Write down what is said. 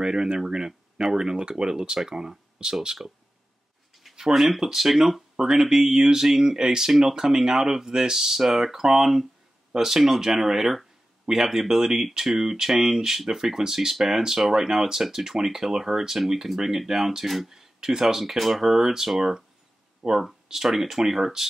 And then now we're going to look at what it looks like on an oscilloscope. For an input signal, we're going to be using a signal coming out of this Khron signal generator. We have the ability to change the frequency span. So right now it's set to 20 kilohertz, and we can bring it down to 2000 kilohertz or starting at 20 hertz.